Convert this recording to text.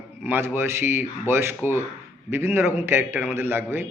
মাঝবয়সী, বয়স্ক, বিভিন্ন রকম ক্যারেক্টার আমাদের লাগবে।